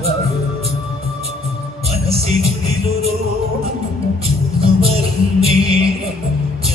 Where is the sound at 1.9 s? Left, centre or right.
Right.